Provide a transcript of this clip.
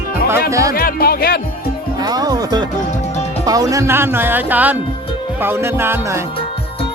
เป่าแคน เป่าแคน เอา เป่านานๆหน่อยอาจารย์ เป่านานๆหน่อย